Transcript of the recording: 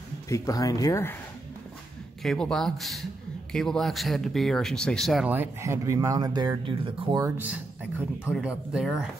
Peek behind here. Cable box. Cable box had to be, or I should say satellite, had to be mounted there due to the cords. I couldn't put it up there.